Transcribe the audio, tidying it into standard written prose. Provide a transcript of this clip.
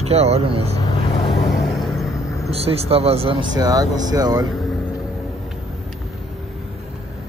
Que é óleo mesmo. Não sei se tá vazando, se é água ou se é óleo.